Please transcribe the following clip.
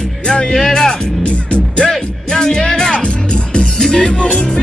Yang yega. Hey, yang yega.